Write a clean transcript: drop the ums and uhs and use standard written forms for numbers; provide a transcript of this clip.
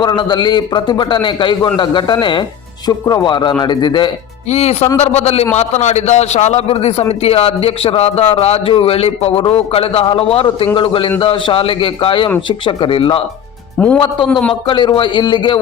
ಆವರಣದಲ್ಲಿ ಪ್ರತಿಭಟನೆ ಕೈಗೊಂಡ ಘಟನೆ ಶುಕ್ರವಾರ ನಡೆದಿದೆ. ಈ ಸಂದರ್ಭದಲ್ಲಿ ಮಾತನಾಡಿದ ಶಾಲಾಭಿವೃದ್ಧಿ ಸಮಿತಿಯ ಅಧ್ಯಕ್ಷರಾದ ರಾಜು ವೆಳಿಪ್ ಅವರು, ಕಳೆದ ಹಲವಾರು ತಿಂಗಳುಗಳಿಂದ ಶಾಲೆಗೆ ಕಾಯಂ ಶಿಕ್ಷಕರಿಲ್ಲ. 31 ಮಕ್ಕಳಿರುವ ಇಲ್ಲಿಗೆ.